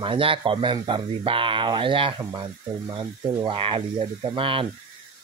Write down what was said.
Namanya komentar di bawah ya. Mantul-mantul. Wah, lihat teman.